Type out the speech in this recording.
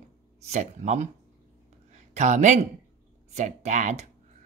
Said Mum. Come in, said Dad.